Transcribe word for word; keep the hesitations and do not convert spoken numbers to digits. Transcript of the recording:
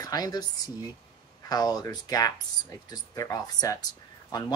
Kind of see how there's gaps, like just they're offset. On one.